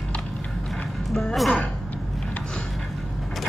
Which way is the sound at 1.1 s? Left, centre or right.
Centre.